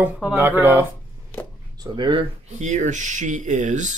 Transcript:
Hold on, bro. Knock it off. So there he or she is.